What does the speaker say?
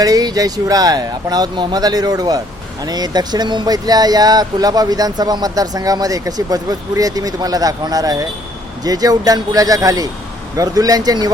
मंडळी, जय शिवराय. आपण आहोत मोहम्मद अली रोडवर आणि दक्षिण मुंबईतल्या या कुलाबा विधानसभा मतदारसंघामध्ये कशी बजबजपुरी आहे ती मी तुम्हाला दाखवणार आहे. जे जे उड्डाण पुलाच्या खाली गर्दुल्यांचे निवास.